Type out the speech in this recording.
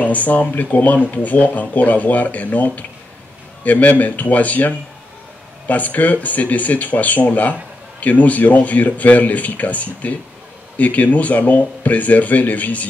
Ensemble, comment nous pouvons encore avoir un autre et même un troisième, parce que c'est de cette façon-là que nous irons vers l'efficacité et que nous allons préserver les vies.